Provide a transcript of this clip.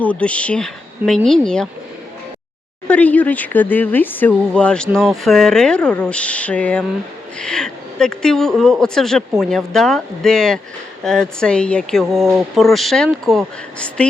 Солодощі. Мені ні. Тепер, Юрочка, дивися уважно, Ферреро Роше. Так ти оце вже поняв, да? Де цей, як його, Порошенко.